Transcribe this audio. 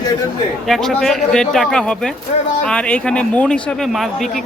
একসাথে রেট টাকা হবে। আর এখানে মন হিসাবে মাছ বিক্রি।